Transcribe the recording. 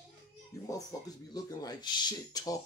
You motherfuckers be looking like shit talking.